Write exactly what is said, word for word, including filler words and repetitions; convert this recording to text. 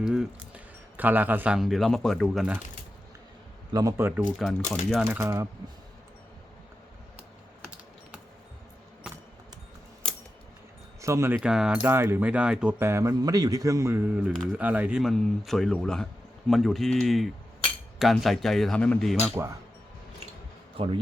คาราคาซัง เดี๋ยวเรามาเปิดดูกันนะ เรามาเปิดดูกันขออนุญาตนะครับ ซ่อมนาฬิกาได้หรือไม่ได้ตัวแปรมันไม่ได้อยู่ที่เครื่องมือหรืออะไรที่มันสวยหรูหรอกฮะ มันอยู่ที่ การใส่ใจจะทำให้มันดีมากกว่า ขออนุญาต